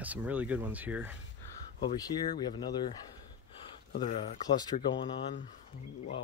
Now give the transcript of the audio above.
Got some really good ones here. Over here we have another cluster going on.